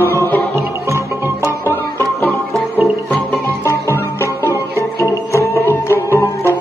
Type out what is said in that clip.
(no speech)